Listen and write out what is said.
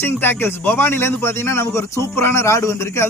Tackles பவானிலேருந்து பார்த்தீங்கன்னா நமக்கு ஒரு சூப்பரான ராடு வந்திருக்கு.